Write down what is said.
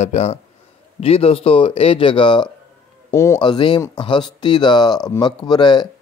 پیاں۔ جی دوستو، اے جگہ اوں عظیم ہستی دا مقبرہ ہے۔